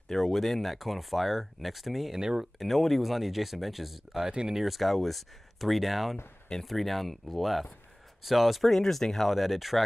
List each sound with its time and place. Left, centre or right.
0.1 s speech: centre
2.1 s speech: centre
2.6 s speech: centre
4.3 s speech: right
4.6 s speech: centre